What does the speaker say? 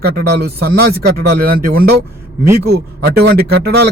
కట్టడాలు, సన్నాసి కట్టడాలు ఇలాంటివి ఉండవు. మీకు అటువంటి కట్టడాలు.